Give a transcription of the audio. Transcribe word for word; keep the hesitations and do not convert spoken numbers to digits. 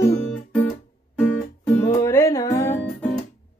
Morena.